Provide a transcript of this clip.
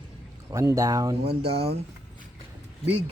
One down. One down. Big.